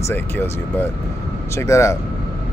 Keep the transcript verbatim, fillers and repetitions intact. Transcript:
Say it kills you, but check that out.